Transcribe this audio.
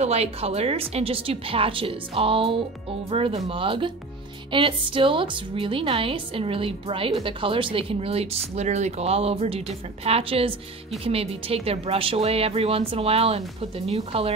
The light colors and just do patches all over the mug. And it still looks really nice and really bright with the color, so they can really just literally go all over, do different patches. You can maybe take their brush away every once in a while and put the new color.